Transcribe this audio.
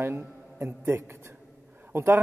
Entdeckt. Und daran